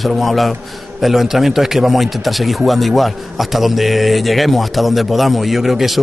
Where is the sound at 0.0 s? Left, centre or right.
Centre.